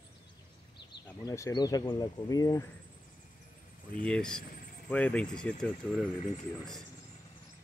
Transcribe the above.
La mona es celosa con la comida. Hoy es jueves 27 de octubre de 2022.